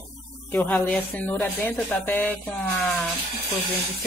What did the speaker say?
Que eu ralei a cenoura dentro, tá até com a coisinha de